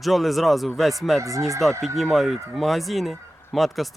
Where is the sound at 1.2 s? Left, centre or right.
Right.